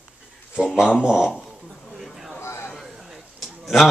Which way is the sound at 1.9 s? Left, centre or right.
Centre.